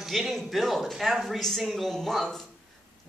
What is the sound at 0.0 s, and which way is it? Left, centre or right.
A man's voice, centre.